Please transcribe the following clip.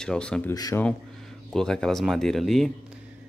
Tirar o sump do chão, colocar aquelas madeiras ali.